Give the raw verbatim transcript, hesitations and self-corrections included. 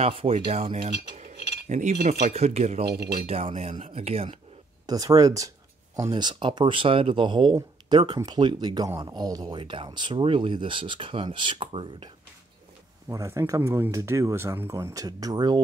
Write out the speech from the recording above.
Halfway down in, and even if I could get it all the way down in, again, the threads on this upper side of the hole, they're completely gone all the way down. So really this is kind of screwed. What I think I'm going to do is I'm going to drill